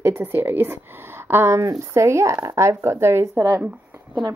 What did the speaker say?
It's a series. So yeah, I've got those that I'm gonna